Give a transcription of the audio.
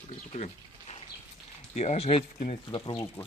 Покажи, покажи. І аж геть в кінець туди провулку.